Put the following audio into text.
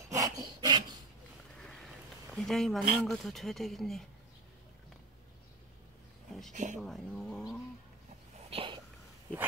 내장이 만난 거 더 줘야 되겠네. 맛있는 거 많이 먹어.